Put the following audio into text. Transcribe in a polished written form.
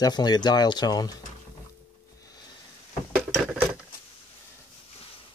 Definitely a dial tone.